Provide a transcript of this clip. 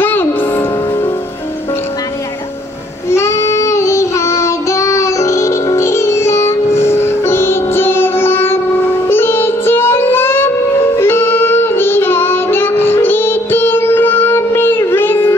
Rhymes. Mary had a little lamb, little lamb, little lamb. Mary had a little lamb, it was.